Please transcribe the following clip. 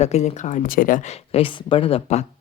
ഇതൊക്കെ ഞാൻ കാണിച്ചു തരാം ഗൈസ്. ഇവിടെ.